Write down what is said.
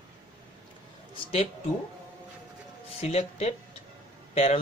Step 2, selected parallel.